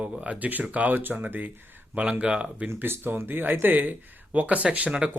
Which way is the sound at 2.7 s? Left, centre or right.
Right.